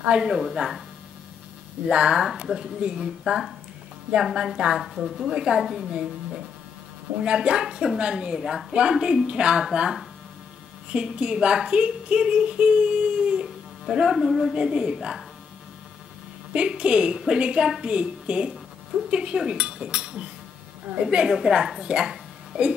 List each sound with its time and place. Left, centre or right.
0.1 s speech: right
0.4 s a woman's voice: centre
1.9 s speech: right
4.7 s a woman's voice: centre
5.3 s a woman's voice: centre
5.9 s speech: right
10.9 s speech: right
13.8 s speech: centre
14.5 s speech: right
16.5 s speech: right
21.3 s a woman's voice: centre